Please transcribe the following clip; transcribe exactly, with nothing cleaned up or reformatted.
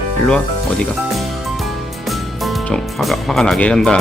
일로와. 어디가? 좀 화가, 화가 나게 한다.